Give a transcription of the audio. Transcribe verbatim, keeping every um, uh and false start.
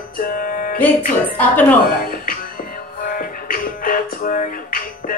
Big twist, up and over.